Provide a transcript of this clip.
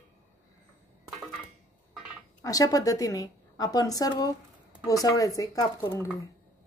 अशा पद्धतीने आपण सर्व गोसावळ्याचे काप करून घेऊया.